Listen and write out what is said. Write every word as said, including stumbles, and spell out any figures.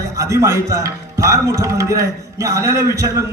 आदिमाईचा फार मोठं मंदिर आहे. मी आल्याला विचारलं.